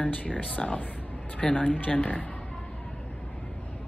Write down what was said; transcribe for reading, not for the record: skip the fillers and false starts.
To yourself, depending on your gender.